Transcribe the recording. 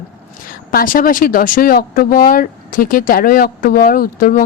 পাশাপাশি 10ই অক্টোবর থেকে 13ই অক্টোবর উত্তরবঙ্গ।